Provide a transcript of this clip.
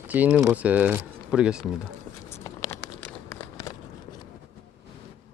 찌 있는 곳에 뿌리겠습니다.